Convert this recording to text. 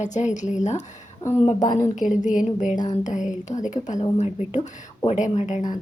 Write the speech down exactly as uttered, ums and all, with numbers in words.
ರಜೆ ಇರಲಿಲ್ಲ. ಬಾನುನ ಕೇಳಿದ್ವಿ, ಏನು ಬೇಡ ಅಂತ ಹೇಳ್ತು. ಅದಕ್ಕೆ ಪಲಾವ್ ಮಾಡಿಬಿಟ್ಟು ವಡೆ ಮಾಡೋಣ.